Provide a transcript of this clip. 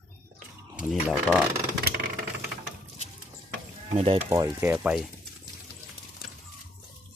วันนี้เราก็ ไม่ได้ปล่อยแกไป